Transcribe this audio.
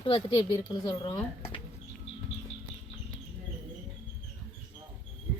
பார்த்துட்டு எப்படி இருக்குன்னு சொல்கிறோம்.